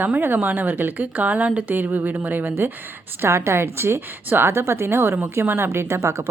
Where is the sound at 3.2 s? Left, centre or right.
Right.